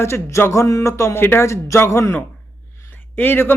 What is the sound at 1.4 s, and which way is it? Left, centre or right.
Speech, left.